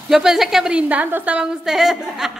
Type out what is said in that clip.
Yo pensé que brindando estaban ustedes.